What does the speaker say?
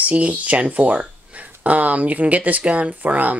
Gen 4. You can get this gun from